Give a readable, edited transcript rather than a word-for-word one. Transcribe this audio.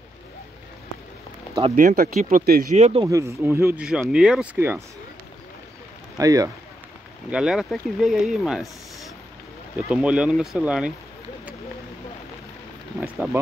Tá dentro aqui protegido, um Rio de Janeiro, as crianças. Aí, ó. Galera até que veio aí, mas eu tô molhando meu celular, hein? Mas tá bom.